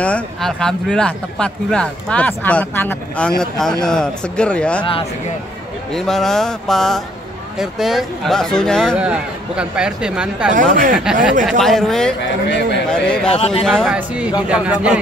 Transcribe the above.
Alhamdulillah tepat guna, pas anget-anget. Anget-anget, seger ya. Nah, seger. Ini mana Pak RT baksonya? Bukan Pak RT, mantan. Pak RW. Pak RW baksonya. Terima kasih hidangannya.